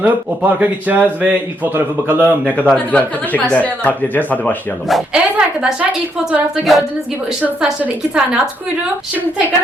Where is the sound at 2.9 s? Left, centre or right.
Centre.